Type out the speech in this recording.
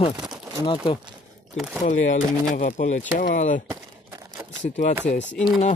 No to tu folia aluminiowa poleciała, ale sytuacja jest inna.